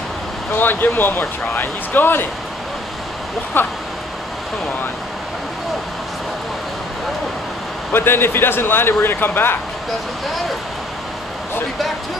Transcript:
Come on, give him one more try. He's got it. What? Come on. But then if he doesn't land it, we're going to come back. It doesn't matter. I'll be back too.